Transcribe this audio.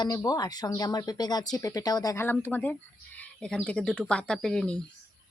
নেব। আর সঙ্গে আমার পেঁপে গাছে পেঁপেটাও দেখালাম তোমাদের। এখান থেকে দুটো পাতা পেরে নিই।